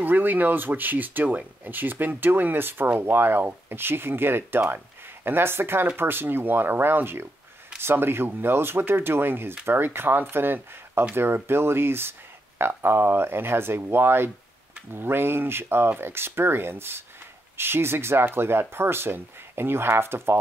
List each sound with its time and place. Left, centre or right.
0.0 s speech: right